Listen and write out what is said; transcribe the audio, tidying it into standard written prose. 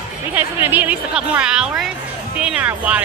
Because we're gonna be at least a couple more hours, then our water.